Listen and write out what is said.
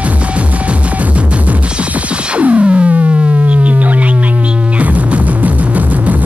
If you don't like my pizza.